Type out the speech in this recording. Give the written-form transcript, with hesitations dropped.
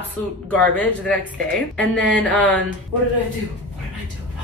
Absolute garbage the next day. And then, what did I do? What did I do?